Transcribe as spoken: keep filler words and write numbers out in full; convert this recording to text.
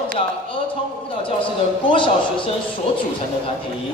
角儿童舞蹈教室的国小学生所组成的团体。